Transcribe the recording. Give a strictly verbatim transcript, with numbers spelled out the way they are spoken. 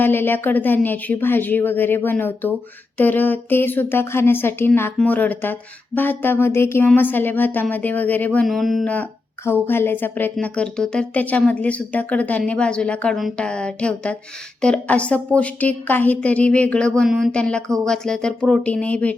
आलेल्या कडधान्याची भाजी वगैरे बनवतो, तर ते सुद्धा खाण्यासाठी नाक मुरडतात. भातामध्ये किंवा मसाले भातामध्ये वगैरे बनवून खाऊ घालायचा प्रयत्न करतो, तर त्याच्यामधले सुद्धा कडधान्य बाजूला काढून टा ठेवतात. तर असं पौष्टिक काहीतरी वेगळं बनवून त्यांना खाऊ घातलं तर प्रोटीनही भेट.